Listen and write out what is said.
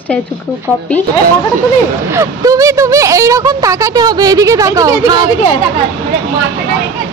Statue copy. তুমি তুমি এইরকম তাকাতে হবে, এদিকে তাকাও। এদিকে।